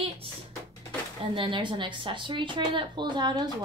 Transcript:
And then there's an accessory tray that pulls out as well.